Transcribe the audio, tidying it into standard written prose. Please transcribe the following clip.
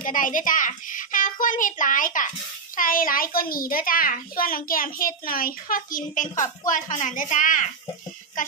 ก็ได้เด้อจ้า ถ้าคนเฮ็ดหลายก็ใส่หลายกว่านี้เด้อจ้า ส่วนน้องแก้มเฮ็ดน้อยพอกินเป็นครอบครัวเท่านั้นเด้อจ้า ก็